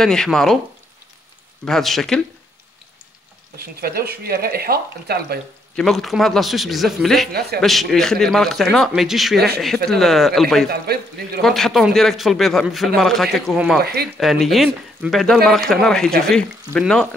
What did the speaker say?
يحمروا بهذا الشكل باش نتفاداو شوية الرائحة نتاع البيض. كما قلت لكم هاد l'astuce بزاف مليح باش يخلي المرق تاعنا ما يجيش فيه رائحة البيض. كون تحطوهم direct في البيض في المرق هكاك وهما نيين، من بعد المرق تاعنا راح يجي فيه بنه.